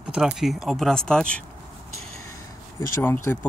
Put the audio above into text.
Potrafi obrastać. Jeszcze Wam tutaj